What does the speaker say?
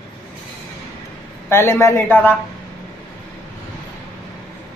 पहले मैं लेटा था।